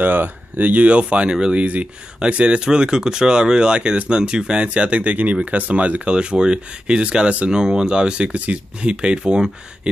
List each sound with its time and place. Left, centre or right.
0.0 s speech: right
0.8 s speech: right
2.1 s speech: right
2.6 s speech: right
4.6 s speech: right
5.1 s speech: right
6.0 s speech: right
7.2 s speech: right
7.5 s speech: right
7.8 s speech: right
8.3 s speech: right
8.9 s speech: right